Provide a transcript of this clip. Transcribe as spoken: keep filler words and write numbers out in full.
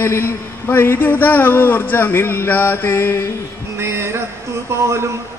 വൈദ്യുത ഊർജമില്ലാതെ നേരത്തുപോലും.